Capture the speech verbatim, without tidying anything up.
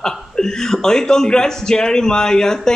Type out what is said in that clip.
Oy, congrats, Jeremiah.